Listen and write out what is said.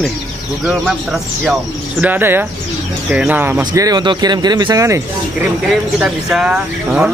Nih. Google Map Trust Xiaomi. Sudah ada ya? Oke, nah Mas Gary untuk kirim-kirim bisa nggak nih? Kirim-kirim kita bisa.